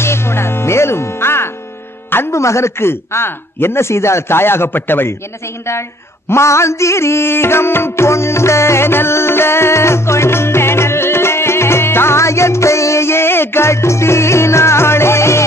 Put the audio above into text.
கூடாது. மேலும் அன்பு மகனுக்கு என்ன செய்தாள் தாயாகப்பட்டவள்? என்ன செய்கின்றாள்? மாந்திரீகம் கொண்ட நல்ல தாயத்தையே கட்டினாளே.